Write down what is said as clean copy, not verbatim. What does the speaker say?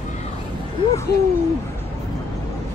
Woohoo!